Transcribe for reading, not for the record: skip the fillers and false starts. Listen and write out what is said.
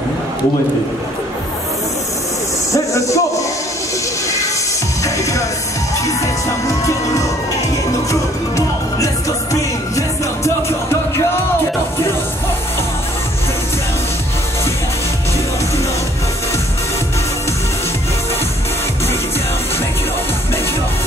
오버핸드. 네, let's go! Hey girls, 기세차 물결로 A no crew. Let's go spin, yes no Tokyo, Tokyo. Get up, get up. Break it down, yeah, you know, you know. Break it down, make it up, make it up.